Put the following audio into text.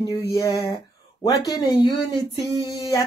New Year, working in unity.